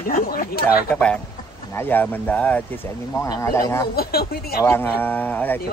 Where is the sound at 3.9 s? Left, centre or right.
Left.